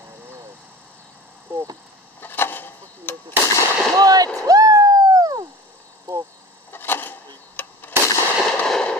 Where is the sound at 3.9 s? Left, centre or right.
Right.